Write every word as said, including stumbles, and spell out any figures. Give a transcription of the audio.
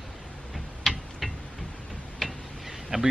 And be